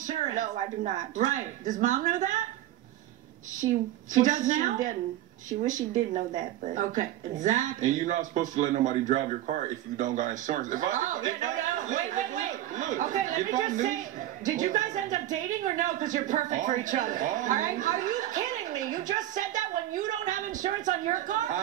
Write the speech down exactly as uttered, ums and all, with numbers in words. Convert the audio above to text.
Insurance. No, I do not. Right. Does Mom know that? She She does now? She didn't. She wish she did know that, but okay, exactly. And you're not supposed to let nobody drive your car if you don't got insurance. If I, if, if oh, yeah, no, no, I, look, wait, wait, wait. Look, look, okay, let me just say, did you guys end up dating or no? Because you're perfect for each other. All right? Are you kidding me? You just said that when you don't have insurance on your car?